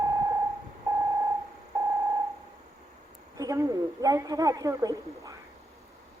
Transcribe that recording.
지금 열차가 들어오고 있습니다.